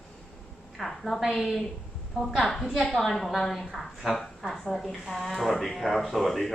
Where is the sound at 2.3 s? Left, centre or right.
Centre.